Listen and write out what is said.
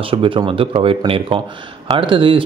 Master bedroom வந்து provide பண்ணியிருக்கோம். அடுத்தது.